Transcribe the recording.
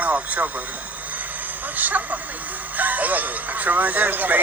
Workshop. Workshop എന്ന് വെച്ചാൽ.